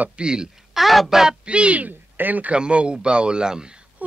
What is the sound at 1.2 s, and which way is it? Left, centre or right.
Speech, centre.